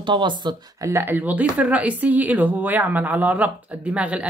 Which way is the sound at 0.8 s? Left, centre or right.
Right.